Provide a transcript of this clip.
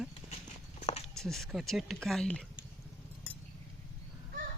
చూసుకో చెట్టు కాయలు.